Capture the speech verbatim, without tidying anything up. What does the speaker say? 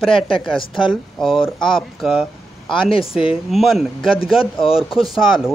पर्यटक स्थल और आपका आने से मन गदगद और खुशहाल हो।